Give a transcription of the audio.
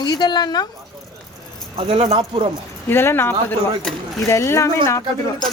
இதெல்லாம்னா? அதெல்லாம் 40 ரூபாமா. இதெல்லாம் 40 ரூபா. இதெல்லாமே 40 ரூபா.